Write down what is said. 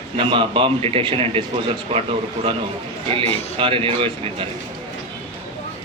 ನಮ್ಮ bomb detection and disposal squad ಅವರು ಕೂಡ ಇಲ್ಲಿ ಕಾರ್ಯನಿರ್ವಹಿಸಲಿದ್ದಾರೆ.